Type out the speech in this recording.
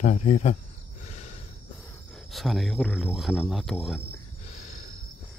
라리라. 산에 이거를 누가 하나 놔두고 갔네.